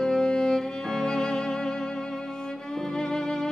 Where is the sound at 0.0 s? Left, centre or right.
Centre.